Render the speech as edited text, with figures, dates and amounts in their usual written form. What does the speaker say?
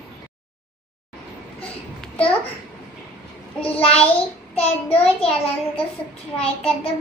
तो लाइक कर दो, चैनल को सब्सक्राइब कर दो।